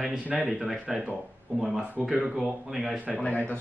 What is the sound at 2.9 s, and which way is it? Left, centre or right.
Speech, right.